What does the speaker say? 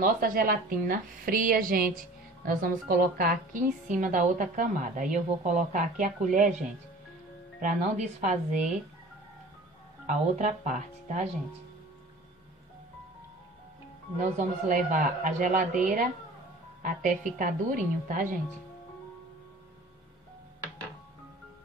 Nossa gelatina fria, gente, nós vamos colocar aqui em cima da outra camada. Aí eu vou colocar aqui a colher, gente, pra não desfazer a outra parte, tá, gente? Nós vamos levar a geladeira até ficar durinho, tá, gente?